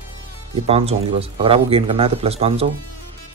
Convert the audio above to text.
ये 500 होंगी बस। अगर आपको गेन करना है तो प्लस 500।